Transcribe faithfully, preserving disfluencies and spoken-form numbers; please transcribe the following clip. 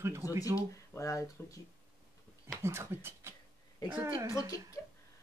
Trucs tropicaux. Voilà, les trucs Exotiques. Exotiques, tropiques.